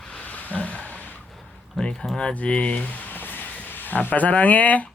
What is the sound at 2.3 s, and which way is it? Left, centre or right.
Speech, left.